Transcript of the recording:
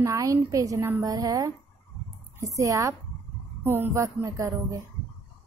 9 page number है, इसे आप होमवर्क में करोगे।